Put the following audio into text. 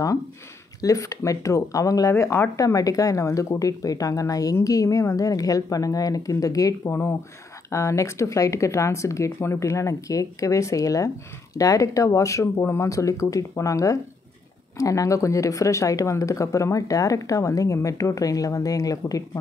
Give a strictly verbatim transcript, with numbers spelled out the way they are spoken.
Lift metro அவங்களாவே ஆட்டோமேட்டிக்காக என்னை வந்து கூட்டிகிட்டு போயிட்டாங்க. நான் எங்கேயுமே வந்து எனக்கு ஹெல்ப் பண்ணுங்கள், எனக்கு இந்த கேட் போகணும், நெக்ஸ்ட்டு ஃப்ளைட்டுக்கு டிரான்சிட் கேட் போகணும் இப்படிலாம் நான் கேட்கவே செய்யலை. டைரெக்டாக வாஷ்ரூம் போகணுமான்னு சொல்லி கூட்டிகிட்டு போனாங்க. நாங்கள் கொஞ்சம் ரிஃப்ரெஷ் ஆகிட்டு வந்ததுக்கப்புறமா டேரெக்டாக வந்து இங்கே மெட்ரோ ட்ரெயினில் வந்து எங்களை கூட்டிகிட்டு போனாங்க.